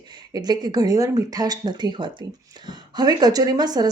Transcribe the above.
એટલે કે ઘણીવાર મીઠાશ નથી હોતી. હવે કચોરીમાં સરસ.